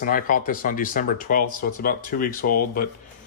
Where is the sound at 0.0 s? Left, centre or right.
Left.